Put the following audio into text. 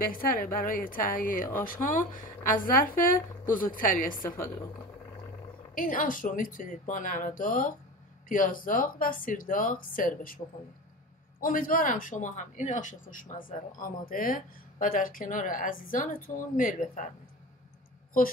بهتره برای تهیه آشها از ظرف بزرگتری استفاده بکنید. این آش رو می‌تونید با نعناداغ، پیازداغ و سیرداغ سروش بکنید. امیدوارم شما هم این آش خوشمزه رو آماده و در کنار عزیزانتون میل بفرمایید. خوش.